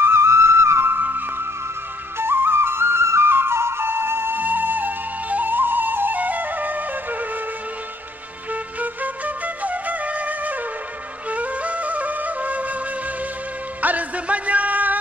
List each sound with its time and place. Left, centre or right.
0.0 s music: right
2.1 s flute: right
4.4 s flute: right
8.7 s flute: right
13.7 s music: right